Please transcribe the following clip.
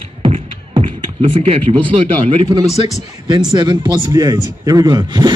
Listen carefully, we'll slow it down. Ready for number 6, then 7, possibly 8. Here we go.